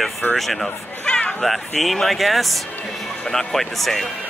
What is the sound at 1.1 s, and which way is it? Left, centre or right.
Speech, centre.